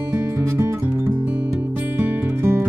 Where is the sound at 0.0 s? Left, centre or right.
Right.